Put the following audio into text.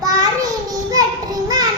பாரினி வெற்றி.